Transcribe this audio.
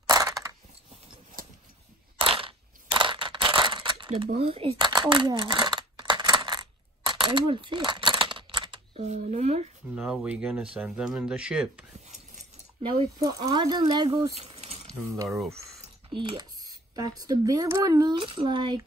The ball is, oh yeah. Everyone fit. No more? Now we're gonna send them in the ship. Now we put all the Legos in the roof. Yes. That's the big one, neat like.